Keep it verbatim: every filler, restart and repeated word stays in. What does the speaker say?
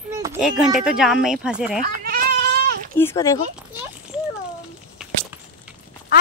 एक घंटे तो जाम में ही फंसे रहे। इसको देखो।